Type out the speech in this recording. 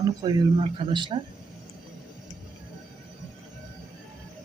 Koyuyorum arkadaşlar.